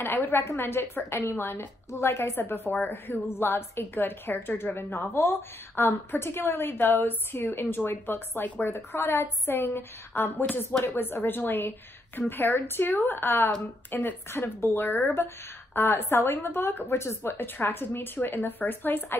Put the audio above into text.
And I would recommend it for anyone, like I said before, who loves a good character-driven novel, particularly those who enjoyed books like Where the Crawdads Sing, which is what it was originally compared to in its kind of blurb selling the book, which is what attracted me to it in the first place.